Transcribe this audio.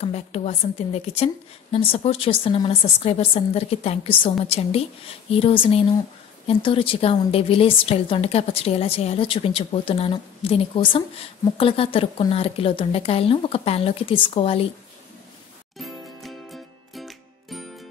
Welcome back to Vasanth in the kitchen. నన్ను support చేస్తున్న మన సబ్స్క్రైబర్స్ అందరికీ thank you so much అండి. ఈరోజు నేను ఎంతో రుచిగా ఉండే విలేజ్ స్టైల్ దొండకాయ పచ్చడి ఎలా చేయాలో చూపించబోతున్నాను. దీనికోసం ముక్కలుగా తరుక్కున్న అరకిలో దొండకాయలను ఒక ప్యాన్లోకి తీసుకోవాలి.